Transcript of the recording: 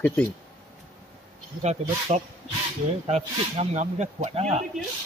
Marketing. Tapi kalau tabletop, dia kalau fit ngam-ngam dia dah kuat dah.